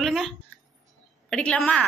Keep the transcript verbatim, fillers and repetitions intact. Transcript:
சொல்லுங்க, படிக்கலாமா?